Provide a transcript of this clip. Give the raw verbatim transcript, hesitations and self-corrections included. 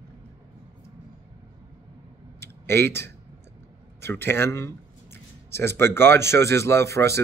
eight through ten says, but God shows his love for us.